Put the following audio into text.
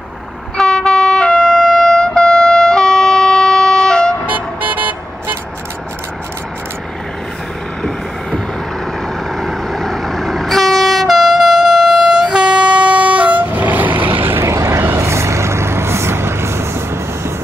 (no speech)